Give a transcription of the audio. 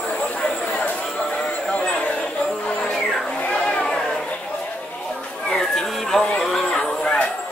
Txiv Hmoob.